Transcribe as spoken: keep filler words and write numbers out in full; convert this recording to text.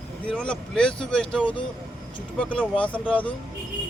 దీనివల్ల place waste అవ్వదు, చుట్టుపక్కల వాసన రాదు.